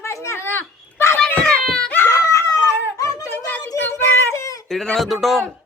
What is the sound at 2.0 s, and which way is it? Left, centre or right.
Dog, left.